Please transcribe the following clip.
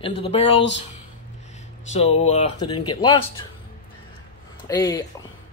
Into the barrels so they didn't get lost. A